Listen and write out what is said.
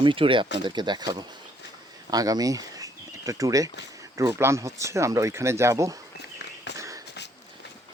ট্যুরে আপনাদেরকে দেখাবো। আগামী একটা ট্যুর প্ল্যান হচ্ছে, আমরা ওইখানে যাব।